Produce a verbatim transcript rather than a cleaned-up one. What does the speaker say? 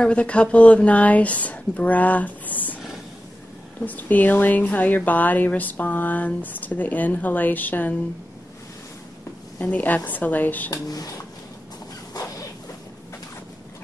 With a couple of nice breaths, just feeling how your body responds to the inhalation and the exhalation.